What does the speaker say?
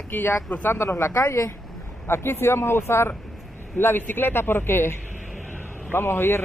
Aquí ya cruzándonos la calle. Aquí sí vamos a usar la bicicleta porque vamos a ir.